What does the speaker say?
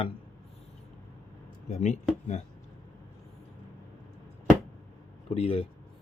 แบบนี้นะ พอดีเลย